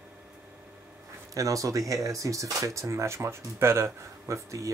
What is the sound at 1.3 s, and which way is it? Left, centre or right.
Speech, right.